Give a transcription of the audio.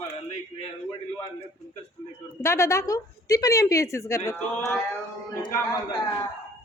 बघा, लई वडील वारले पण कष्ट लई करतो. दादा दाखव, ती पण MPSCच करतात. तो कामाला जातो.